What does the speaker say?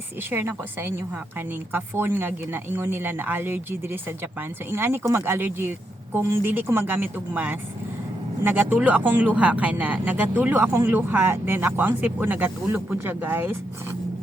I-share na ko sa inyo ha kaning kafon nga ginaingon nila na allergy diri sa Japan. So ingani ko mag-allergy kung dili ko magamit og mask. Nagatulo akong luha kana. Nagatulo akong luha, then ako ang sipon nagatulo pud siya, guys.